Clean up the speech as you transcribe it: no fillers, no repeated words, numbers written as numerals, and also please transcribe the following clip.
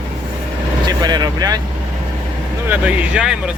Чи перероблять. Ну, вже доїжджаємо.